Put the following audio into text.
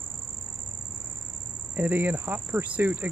Eddie in hot pursuit.